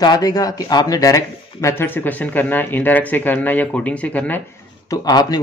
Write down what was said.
बता देगा कि आपने डायरेक्ट मेथड से क्वेश्चन करना है, इनडायरेक्ट से करना है या कोडिंग से करना है, तो आपने।